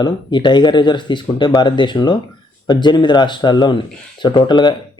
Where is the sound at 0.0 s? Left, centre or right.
Centre.